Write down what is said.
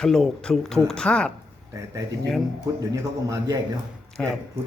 โฉลกถูกธาตุ แต่จริงๆพุทธเดี๋ยวนี้เขาก็มาแยกเนาะ ครับ แยกพุทธ